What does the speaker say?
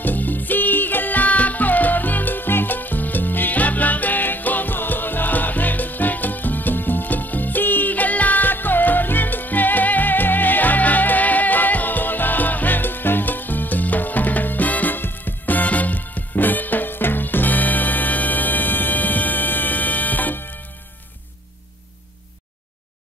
Sigue la corriente. Y háblame como la gente. Sigue la corriente. Y háblame como la gente.